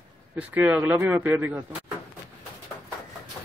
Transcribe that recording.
इसके अगला भी मैं पेयर दिखाता हूँ।